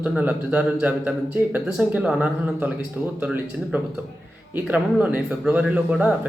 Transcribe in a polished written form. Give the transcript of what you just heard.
లబ్ధిదారుల జాబితా నుంచి పెద్ద సంఖ్యలో అనర్హులను తొలగిస్తూ ఉత్తర్వులు ఇచ్చింది ప్రభుత్వం. ఈ క్రమంలోనే ఫిబ్రవరిలో కూడా.